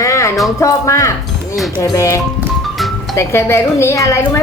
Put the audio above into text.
น้องชอบมาก นี่ Care Bear แต่ Care Bear รุ่นนี้อะไรรู้ไหม